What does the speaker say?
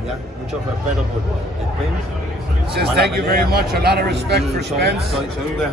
Ya, mucho respeto por Spence. Says thank you very much. A lot of respect for Spence. Soy un.